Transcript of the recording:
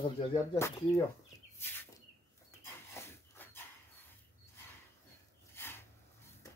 Kalacağız. Yapacak bir şey yok.